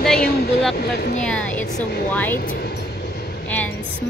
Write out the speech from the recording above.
Yung bulaklak niya, it's a white and